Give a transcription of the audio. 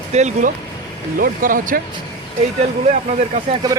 তেলগুলো লোড করা হচ্ছে। এই তেলগুলো আপনাদের কাছে একেবারে।